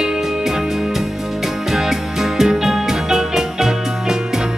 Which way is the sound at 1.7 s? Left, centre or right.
Centre.